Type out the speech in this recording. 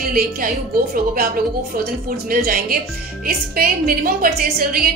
लेके आई हूँ। गो फ्रोगो पे आप लोगों को फ्रोजन फूड्स मिल जाएंगे। इस पे मिनिमम परचेज चल रही है।